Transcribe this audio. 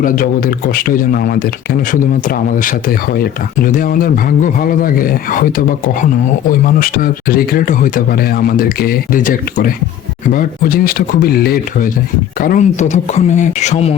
পুরো জগতের কষ্টই যেন আমাদের, কেন শুধুমাত্র আমাদের সাথে হয় এটা? যদি আমাদের ভাগ্য ভালো থাকে, হয়তো বা কখনো ওই মানুষটার রিগ্রেটও হইতে পারে আমাদেরকে রিজেক্ট করে, বাট ওই জিনিসটা খুবই লেট হয়ে যায়, কারণ ততক্ষণে সময়।